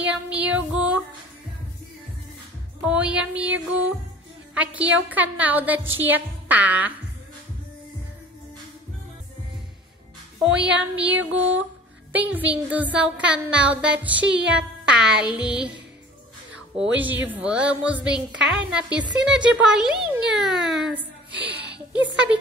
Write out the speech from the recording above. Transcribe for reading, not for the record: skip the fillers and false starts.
Amigo. Oi, amigo. Aqui é o canal da Tia Tá. Oi, amigo. Bem-vindos ao canal da Tia Tali. Hoje vamos brincar na piscina de bolinhas. E sabe